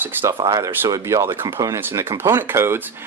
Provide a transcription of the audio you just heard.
Stuff either. So it'd be all the components and the component codes.